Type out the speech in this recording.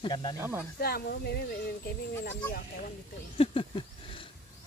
Aman. Sa muru meme kemi me lami ya kewan gitu.